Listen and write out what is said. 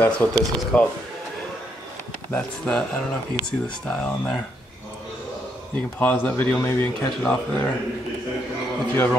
That's what this is called. That's the, I don't know if you can see the style on there. You can pause that video maybe and catch it off there if you ever